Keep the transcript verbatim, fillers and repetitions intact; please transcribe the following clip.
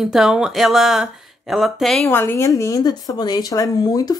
Então, ela, ela tem uma linha linda de sabonete, ela é muito